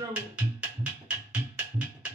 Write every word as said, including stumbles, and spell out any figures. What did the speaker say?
प्रभु।